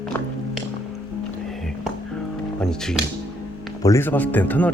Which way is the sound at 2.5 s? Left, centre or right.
Centre.